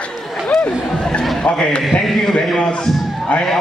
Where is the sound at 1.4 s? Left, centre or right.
Left.